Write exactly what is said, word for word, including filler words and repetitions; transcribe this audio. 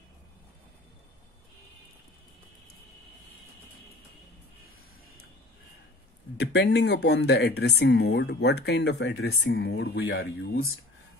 Depending upon the addressing mode, what kind of addressing mode we are used.